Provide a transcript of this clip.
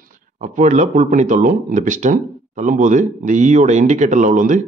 அப்வேர்டில் புல் பண்ணி தள்ளும் இந்த பிஸ்டன். தள்ளும்போது இந்த ஈயோட இண்டிகேட்டர் லெவல் வந்து